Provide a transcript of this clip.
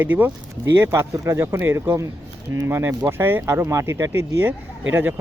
দিব, দিয়ে পাত্রটা যখন এরকম মানে বসায় আরও মাটি টাটি দিয়ে এটা যখন।